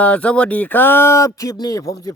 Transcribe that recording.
สวัสดีครับ คลิปนี้ผมสิ